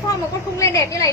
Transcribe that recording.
Form một con khung len đẹp như này.